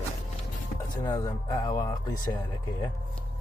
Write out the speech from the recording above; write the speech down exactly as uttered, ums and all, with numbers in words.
ئەچ نازانم ئەوە عەقڵی سیارەکەیە.